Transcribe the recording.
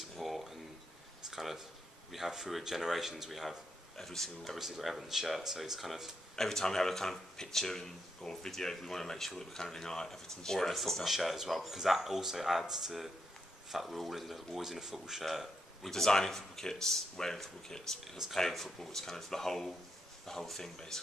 Support, and it's kind of, we have through generations, we have every single Everton shirt, so it's kind of every time we have a kind of picture or video, we want to make sure that we're kind of in our Everton shirt or in a football shirt as well, because that also adds to the fact that we're always in a football shirt. We're designing football kits, wearing football kits, playing football. It's kind of the whole thing basically.